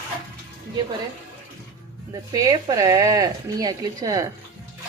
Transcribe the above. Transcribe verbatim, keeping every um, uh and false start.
இங்கே பாரு, இந்த பேப்பரை நீ கிழிச்ச.